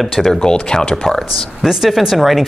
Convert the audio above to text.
To their gold counterparts. This difference in writing